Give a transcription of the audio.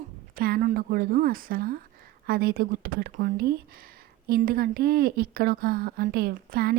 Fan ఉండకూడదు అస్సలు, అదైతే గుర్తుపెట్టుకోండి. ఎందుకంటే ఇక్కడ ఒక అంటే ఫ్యాన్.